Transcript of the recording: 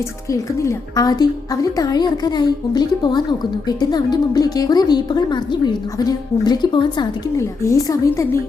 കേൾക്കുന്നില്ല. ആദി അവനെ താഴെ ഇറക്കാനായി മുമ്പിലേക്ക് പോകാൻ നോക്കുന്നു. പെട്ടെന്ന് അവന്റെ മുമ്പിലേക്ക് കുറെ വീപ്പകൾ മറിഞ്ഞു വീഴുന്നു. അവന് മുമ്പിലേക്ക് പോകാൻ സാധിക്കുന്നില്ല. ഈ സമയം തന്നെ